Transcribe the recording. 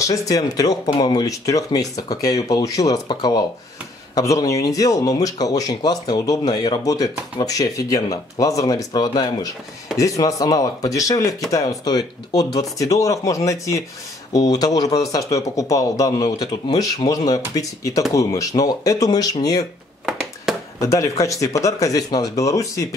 Прошествием 3, по-моему, или 4 месяцев, как я ее получил и распаковал. Обзор на нее не делал, но мышка очень классная, удобная и работает вообще офигенно. Лазерная беспроводная мышь. Здесь у нас аналог подешевле. В Китае он стоит от 20 долларов, можно найти. У того же продавца, что я покупал данную вот эту мышь, можно купить и такую мышь. Но эту мышь мне дали в качестве подарка здесь у нас в Беларуси.